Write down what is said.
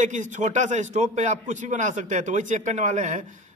कि छोटा सा स्टोव पे आप कुछ भी बना सकते हैं, तो वही चेक करने वाले हैं।